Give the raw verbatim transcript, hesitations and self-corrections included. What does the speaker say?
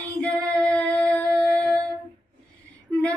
ग.